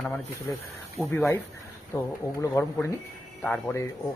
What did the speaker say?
মানে পিছনে would-be wife, তো ওগুলো গরম করে নিই, তারপরে ও।